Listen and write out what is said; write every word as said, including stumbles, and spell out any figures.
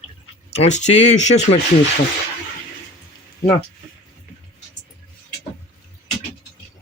Ось цією ще смачніше. На.